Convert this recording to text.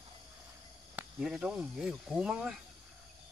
เยอะได้ตรงเยอะกูมั้งนะ